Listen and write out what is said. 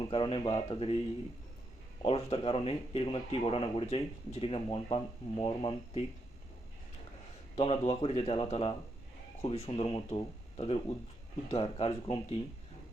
কারণে বা তাদের এই অলসতার কারণে এরকম একটি ঘটনা ঘটে যায়, যেটি কিনা মর্মান্তিক। তো আমরা দোয়া করি যাতে আল্লাহ তাআলা খুবই সুন্দর মতো তাদের উদ্ধার কার্যক্রমটি।